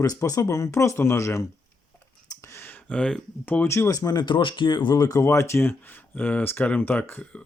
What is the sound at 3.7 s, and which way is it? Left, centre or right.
Speech, left.